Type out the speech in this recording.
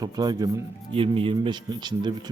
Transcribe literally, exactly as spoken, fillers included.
Toprağa gömün. yirmi yirmi beş gün içinde bütün